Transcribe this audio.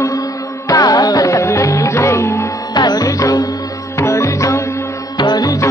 Ta ta ta.